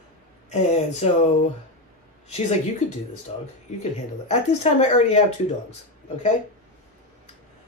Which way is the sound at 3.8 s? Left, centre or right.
Left.